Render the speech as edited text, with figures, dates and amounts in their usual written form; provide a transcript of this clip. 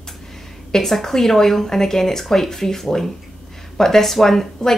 It's a clear oil, and again it's quite free flowing. But this one, like